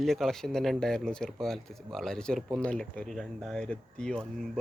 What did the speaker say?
വലിയ കളക്ഷൻ തന്നെ ഉണ്ടായിരുന്നു ചെറുപ്പകാലത്ത്. വളരെ ചെറുപ്പമൊന്നുമല്ല കേട്ടോ, ഒരു 2009.